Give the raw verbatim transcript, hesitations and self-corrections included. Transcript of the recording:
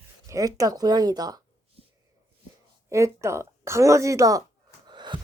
일단 고양이다. 일단 강아지다.